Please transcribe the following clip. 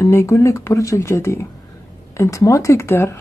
إنه يقول لك برج الجدي أنت ما تقدر.